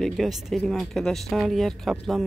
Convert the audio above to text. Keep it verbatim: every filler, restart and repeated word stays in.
Göstereyim arkadaşlar. Yer kaplamıyor.